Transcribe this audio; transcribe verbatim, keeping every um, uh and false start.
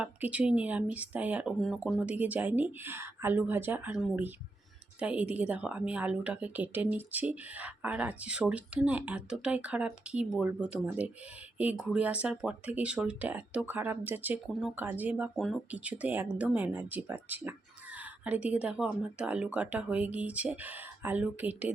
সব কিছুই নিরামিষ, তাই আর অন্য কোনো দিকে যাইনি, আলু ভাজা আর মুড়ি। তাই এদিকে দেখো আমি আলুটাকে কেটে নিচ্ছি। আর আজ শরীরটা না এতটাই খারাপ, কি বলবো তোমাদের, এই ঘুরে আসার পর থেকেই শরীরটা এত খারাপ যাচ্ছে, কোনো কাজে বা কোনো কিছুতে একদম এনার্জি পাচ্ছি না। আর এদিকে দেখো আমার তো আলু কাটা হয়ে গিয়েছে, আলু কেটে।